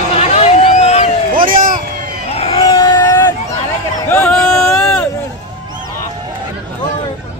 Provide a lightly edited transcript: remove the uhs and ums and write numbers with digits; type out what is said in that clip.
ବଢ଼ିଆ।